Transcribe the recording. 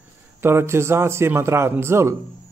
Daut daut Jesaz jemaunt raden sull.